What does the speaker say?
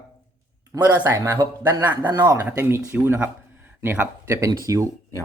เมื่อเราใส่มาครับด้านล่างด้านนอกนะครับ จะมีคิ้วนะครับนี่ครับ จะเป็นคิ้วเนี่ย